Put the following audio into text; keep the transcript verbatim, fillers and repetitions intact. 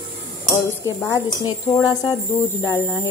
और उसके बाद इसमें थोड़ा सा दूध डालना है।